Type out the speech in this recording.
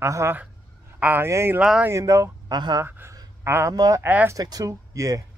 Uh-huh. I ain't lying though. Uh-huh. I'm a Aztec too. Yeah.